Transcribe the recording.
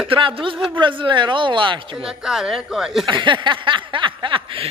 Traduz pro brasileirão, Lástima. Ele é careca, ué.